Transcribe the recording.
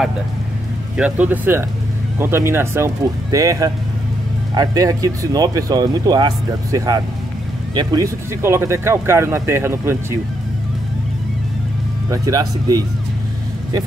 Tirar toda essa contaminação por terra. A terra aqui do Sinop, pessoal, é muito ácida do cerrado. E é por isso que se coloca até calcário na terra no plantio, para tirar a acidez. Sem